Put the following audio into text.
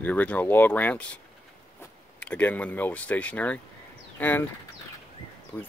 The original log ramps, again when the mill was stationary, and I believe